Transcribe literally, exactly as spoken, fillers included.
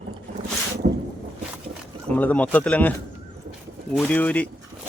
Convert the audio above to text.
നമ്മളിത് മൊത്തത്തിലങ്ങ് ഊരി ഊരി.